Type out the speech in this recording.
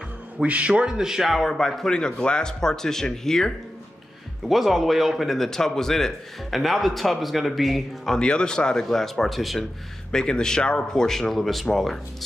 We shortened the shower by putting a glass partition here. It was all the way open and the tub was in it. And now the tub is going to be on the other side of the glass partition, making the shower portion a little bit smaller.